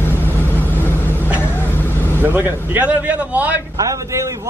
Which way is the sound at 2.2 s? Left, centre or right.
Right.